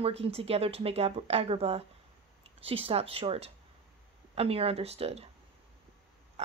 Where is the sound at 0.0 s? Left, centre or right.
Right.